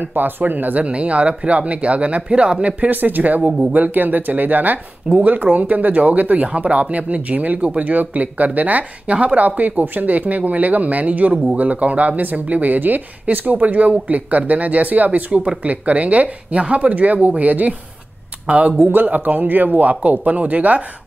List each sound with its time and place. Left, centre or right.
0.0 s speech: right
0.8 s speech: right
3.0 s speech: right
18.8 s speech: right